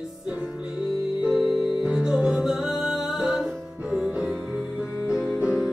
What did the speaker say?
Simply the woman who you.